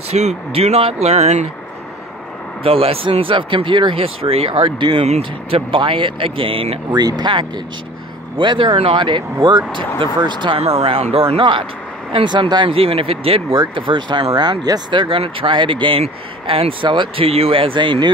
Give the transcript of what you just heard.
Who do not learn the lessons of computer history are doomed to buy it again repackaged, whether or not it worked the first time around or not. And sometimes even if it did work the first time around, yes, they're going to try it again and sell it to you as a new.